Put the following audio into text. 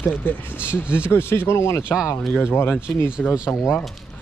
She's going to want a child. And he goes, well, then she needs to go somewhere else.